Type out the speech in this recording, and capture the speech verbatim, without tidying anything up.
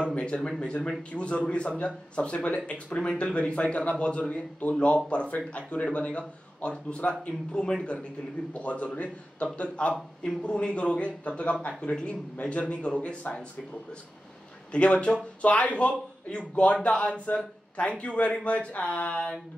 Measurement. Measurement क्यों जरूरी है समझा? सबसे पहले एक्सपेरिमेंटल वेरीफाई करना बहुत जरूरी है, तो law perfect accurate बनेगा। और दूसरा इंप्रूवमेंट करने के लिए भी बहुत जरूरी है। तब तक आप इंप्रूव नहीं करोगे तब तक आप एक्यूरेटली मेजर नहीं करोगे साइंस के प्रोग्रेस को। ठीक है बच्चों, so I hope you got the answer. Thank you very much and.